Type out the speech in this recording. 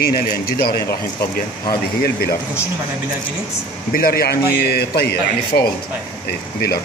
لأن جدارين راح ينطبقن، هذه هي ال pillar. شنو معنى pillar قلت؟ Pillar يعني طية، يعني fold. اي pillar.